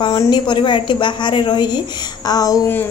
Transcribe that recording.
ପନିପରିବା ଏଠି ବାହାରେ ରହିକି ଆଉ।